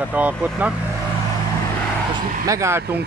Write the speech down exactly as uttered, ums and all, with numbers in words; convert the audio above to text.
Alkotnak. Most megálltunk.